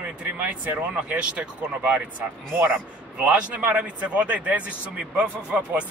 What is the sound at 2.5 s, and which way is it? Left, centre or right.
Speech, right.